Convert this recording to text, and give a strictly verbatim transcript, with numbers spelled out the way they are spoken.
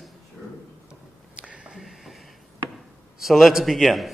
Sure. So let's begin.